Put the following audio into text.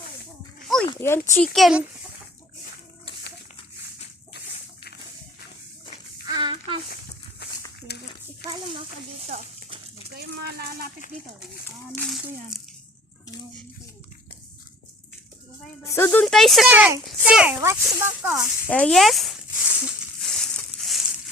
Uy! Ayan, chicken. Ah, i-follow mo ako dito. Huwag kayong malalapit dito. Ano ko yan? Ano ko yan? Huwag kayo So, doon tayo sa Sir, sir, watch mo ko. Yes?